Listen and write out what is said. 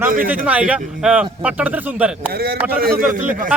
ചേച്ചി നായിക, പട്ടണത്തിൽ സുന്ദരൻ, പട്ടണത്തിൽ സുന്ദരത്തിൽ.